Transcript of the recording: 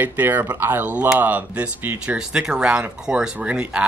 Right there, but I love this feature. Stick around, of course, we're gonna be